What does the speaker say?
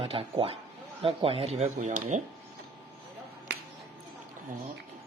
ဒါ coil နော် coil ကဒီဘက်ကိုရောက်တယ်ဟော။